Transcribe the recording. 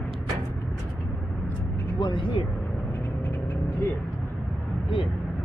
You want it here, here, here.